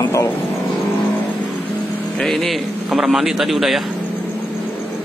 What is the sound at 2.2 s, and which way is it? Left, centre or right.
Speech, centre.